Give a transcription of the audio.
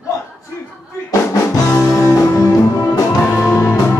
1, 2, 3.